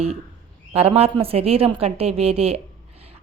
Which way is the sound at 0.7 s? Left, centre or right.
Right.